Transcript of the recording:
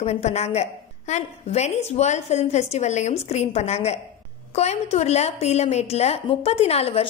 Recommend பண்ணாங்க. And Venice world film ஃபெஸ்டிவல்லையும் screen பண்ணாங்க. கோயம்புத்தூர்ல பீளமேட்ல 34 வருஷம்.